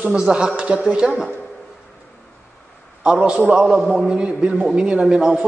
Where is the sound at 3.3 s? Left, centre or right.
Centre.